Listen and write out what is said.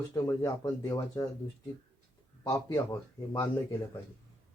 गोष्ट म्हणजे आपण देवाच्या दृष्टीत पापी आहोत हे मान्य केलं पाहिजे.